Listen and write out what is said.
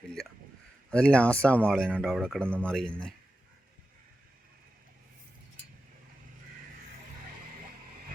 ഇല്ല. അതെല്ലാം ആസാം വാളയുണ്ടോ അവിടെ കിടന്ന് മറിയുന്നത്.